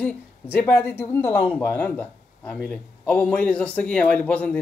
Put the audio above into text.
जे पायो त्यो पनि त लाउनु भएन नि त हामीले। अब मैले जस्तो कि यहाँ अहिले वचन।